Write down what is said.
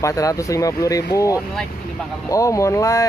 450.000. Moonlight ini Bang. Oh, Moonlight.